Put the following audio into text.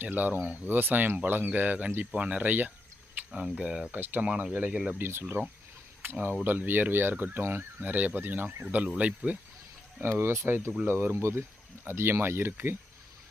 எல்லோரும் விவசாயம் பழகுங்க. கண்டிப்பாக நிறைய அங்கே கஷ்டமான வேலைகள் அப்படின்னு சொல்கிறோம். உடல் வியர்வையாக இருக்கட்டும், நிறைய பார்த்திங்கன்னா உடல் உழைப்பு விவசாயத்துக்குள்ளே வரும்போது அதிகமாக இருக்குது.